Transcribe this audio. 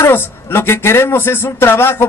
Lo que queremos es un trabajo.